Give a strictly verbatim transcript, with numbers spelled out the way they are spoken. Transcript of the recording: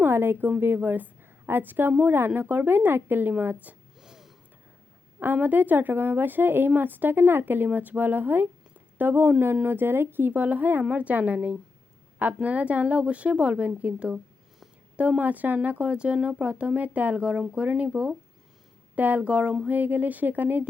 আলাইকুম ভিউয়ার্স, আজকে আম্মু রান্না করবে নারকেলি মাছ। আমাদের চট্টগ্রামের বাসায় এই মাছটাকে নারকেলি মাছ বলা হয়, তবে অন্যান্য জেলায় কী বলা হয় আমার জানা নেই, আপনারা জানলে অবশ্যই বলবেন কিন্তু। তো মাছ রান্না করার জন্য প্রথমে তেল গরম করে নিব। তেল গরম হয়ে গেলে সেখানে।